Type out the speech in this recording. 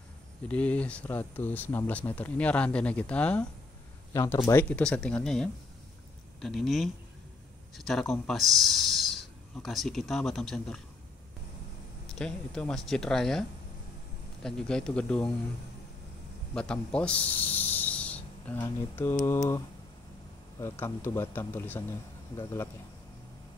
Jadi 116 meter. Ini arah antena kita. Yang terbaik itu settingannya ya. Dan ini secara kompas lokasi kita Batam Center. Oke, itu Masjid Raya dan juga itu gedung Batam Pos, dan itu Welcome to Batam tulisannya, agak gelap ya.